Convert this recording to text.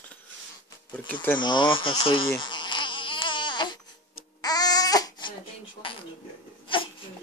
¿Por qué te enojas, oye? Está incómodo.